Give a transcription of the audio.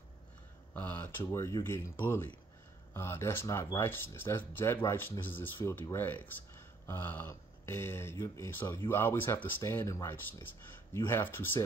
To where you're getting bullied. That's not righteousness. That righteousness is just filthy rags. And so you always have to stand in righteousness. You have to set